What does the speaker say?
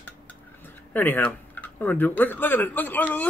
Anyhow, I'm gonna do. Look at it. Look.